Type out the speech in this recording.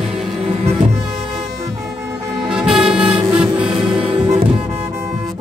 (no speech)